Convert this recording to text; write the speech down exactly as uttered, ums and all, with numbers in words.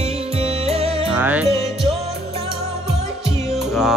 Đấy. Rồi.